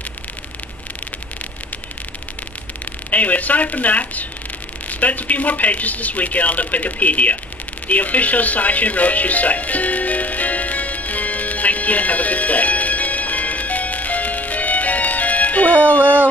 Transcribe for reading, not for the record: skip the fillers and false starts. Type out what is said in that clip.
Anyway, aside from that, spent a few more pages this weekend on the Quikipedia, the official Sideshow Roadshow site. Thank you and have a good day. Well, well,